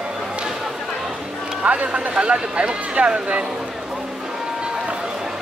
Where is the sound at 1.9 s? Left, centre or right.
Right.